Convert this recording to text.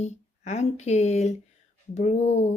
Uncle, bro.